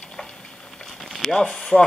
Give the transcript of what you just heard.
Jaffa.